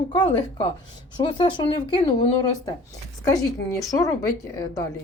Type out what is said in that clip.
Рука легка, що це, що не вкину, воно росте. Скажіть мені, що робити далі?